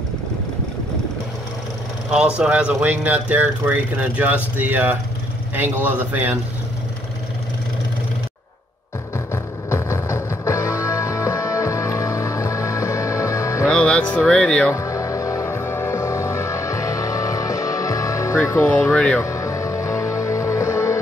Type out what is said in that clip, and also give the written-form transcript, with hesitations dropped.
Also has a wing nut there to where you can adjust the angle of the fan. Well, that's the radio. Pretty cool old radio.